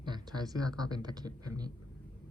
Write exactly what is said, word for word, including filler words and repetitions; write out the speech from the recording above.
นะชายเสื้อก็เป็นตะเข็บแบบนี้